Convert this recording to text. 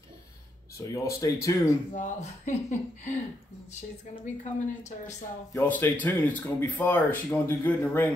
So y'all stay tuned. She's going to be coming into herself. Y'all stay tuned. It's going to be fire. She's going to do good in the ring.